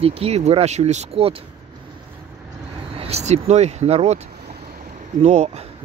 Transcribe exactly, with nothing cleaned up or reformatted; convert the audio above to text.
Выращивали скот, степной народ, но.